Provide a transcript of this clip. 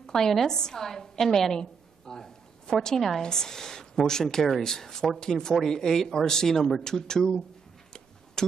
Cleunis. Aye. And Manny. Aye. 14 ayes. Motion carries. 1448, RC number 22.